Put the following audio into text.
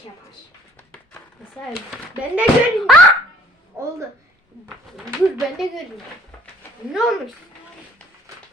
Yapar. Mesela ben de göreyim. Oldu. Dur, ben de göreyim. Ne olmuş?